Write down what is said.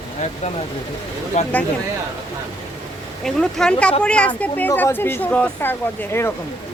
একদম এক রেট। দেখেন, এগুলো থান কাপড়ই আজকে পেয়ে যাচ্ছেন 70 টাকা গজে। এইরকম।